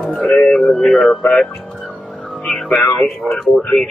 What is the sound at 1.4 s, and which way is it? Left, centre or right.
Music, centre.